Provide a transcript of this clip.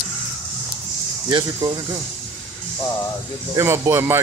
Yes, recording, go. Hey, my boy Mike.